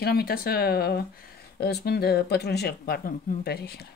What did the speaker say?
Am uitat să spun de pătrunjel, pardon, nu perejil.